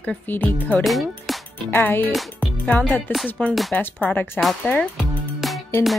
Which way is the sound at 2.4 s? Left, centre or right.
Left.